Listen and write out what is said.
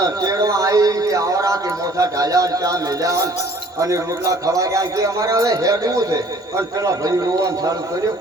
તેડવા આવી કે આવરા કે મોથા ઢાલ્યા, ચા મેલ્યા અને રોટલા ખવાર્યા કે અમારે હવે હેડવું છે. અને પેલા ભાઈ રોવાનું ચાલુ કર્યું.